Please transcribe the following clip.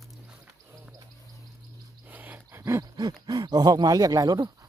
ออกมาเรียกหลายรถ